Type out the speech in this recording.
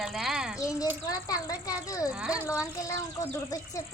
ఏం చేసుకోవాలో తెలడం కాదు, దాని లోనికి వెళ్ళా ఇంకో దురద వచ్చేస్తుంది.